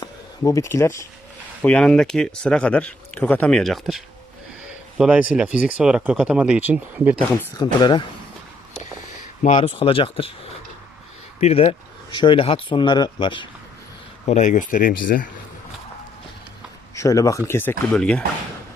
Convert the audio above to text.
Bu bitkiler bu yanındaki sıra kadar kök atamayacaktır. Dolayısıyla fiziksel olarak kök atamadığı için bir takım sıkıntılara maruz kalacaktır. Bir de şöyle hat sonları var. Orayı göstereyim size. Şöyle bakın, kesekli bölge.